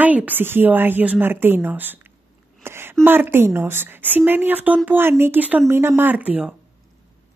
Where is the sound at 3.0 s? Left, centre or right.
Right.